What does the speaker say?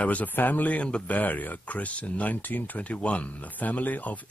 There was a family in Bavaria, Chris, in 1921, a family of